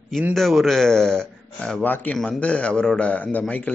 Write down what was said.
இந்த ஒரு வாக்கியம் வந்து அவரோட அந்த மைக்கேல்.